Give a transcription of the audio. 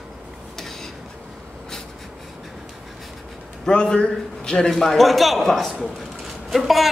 Brother Jeremiah Oh, ikaw! Vasco. Ano pangalan?